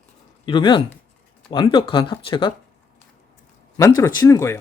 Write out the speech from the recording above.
이러면 완벽한 합체가 만들어지는 거예요.